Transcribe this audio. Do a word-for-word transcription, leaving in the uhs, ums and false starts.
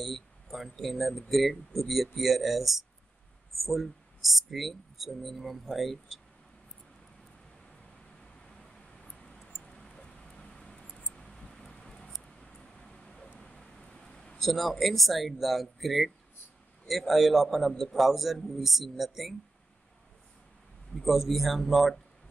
Container grid to be appear as full screen, so minimum height. So now inside the grid, if I will open up the browser, we will see nothing because we have not.